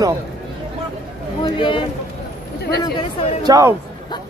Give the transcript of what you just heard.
Muy bien. Bueno, ¿querés saber? Chao.